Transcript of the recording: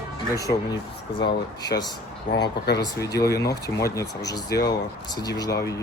Знайшов, мені сказали. Зараз мама покаже свої ділові ногті, модниця вже зробила. Сидів, ждав її.